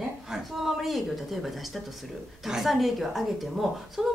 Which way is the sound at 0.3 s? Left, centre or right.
Centre.